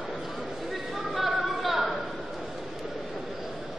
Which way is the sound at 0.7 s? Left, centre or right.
Centre.